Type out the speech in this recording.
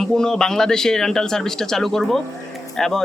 সম্পূর্ণ বাংলাদেশে রেন্টাল সার্ভিসটা চালু করব এবং।